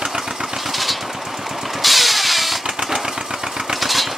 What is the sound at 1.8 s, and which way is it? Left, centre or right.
Vehicle, centre.